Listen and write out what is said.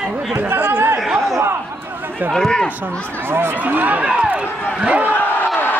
Eta rebota zan, ez da.